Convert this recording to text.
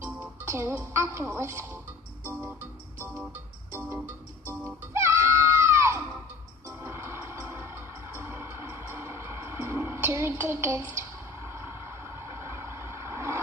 Two apples. 5! Two tickets.